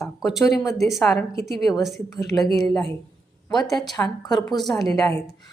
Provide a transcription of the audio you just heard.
कचोरीमध्ये सारण किती व्यवस्थित भरलं गेलेलं आहे व त्या छान खरपूस झालेल्या आहेत.